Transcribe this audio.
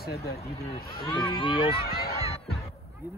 Said that either she wheels.